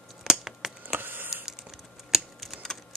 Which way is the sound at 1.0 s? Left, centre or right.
Right.